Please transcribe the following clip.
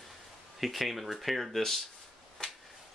He came and repaired this.